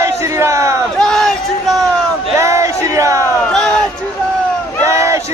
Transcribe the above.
Shri Ram, Jai Shri Ram, Jai Shri Ram, Jai Shri Ram, Jai.